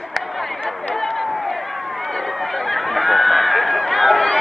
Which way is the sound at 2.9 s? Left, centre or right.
Centre.